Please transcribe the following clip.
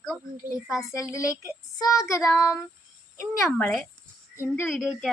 റിഫാസലിലേക്ക് സ്വാഗതം. ഇന്ന് നമ്മൾ എന്ത് വീഡിയോ?